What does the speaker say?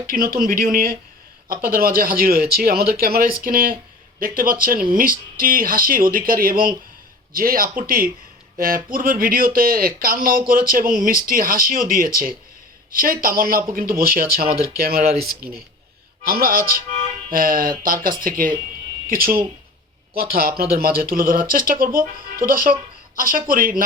একটি নতুন ভিডিও নিয়ে আপনাদের মাঝে হাজির হয়েছি। আমাদের ক্যামেরা স্ক্রিনে দেখতে পাচ্ছেন মিষ্টি হাসির অধিকারী এবং যে আপুটি পূর্বের ভিডিওতে কান্নাও করেছে এবং মিষ্টি হাসিও দিয়েছে, সেই তামান্না আপু কিন্তু বসে আছে আমাদের ক্যামেরার স্ক্রিনে। আমরা আজ তার কাছ থেকে কিছু কথা আপনাদের মাঝে তুলে ধরার চেষ্টা করব। তো দর্শক, আশা করি।